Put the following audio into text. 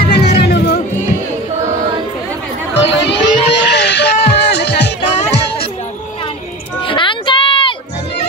Uncle.